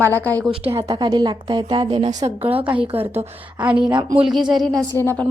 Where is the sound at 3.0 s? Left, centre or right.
Right.